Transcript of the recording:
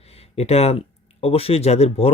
এটা অবশ্যই যাদের বড়।